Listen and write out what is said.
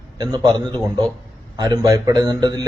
എന്ന് പറഞ്ഞതുകൊണ്ടോ ആരും ഭയപ്പെടേണ്ടതില്ല.